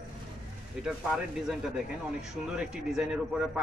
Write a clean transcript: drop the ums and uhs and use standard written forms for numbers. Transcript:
এটার পাড়ের ডিজাইনটা দেখেন, অনেক সুন্দর একটি ডিজাইনের উপরে।